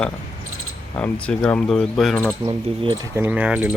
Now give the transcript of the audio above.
आमचे ग्रामदैवत भैरवनाथ मंदिर या ठिकाणी मी आलेलो.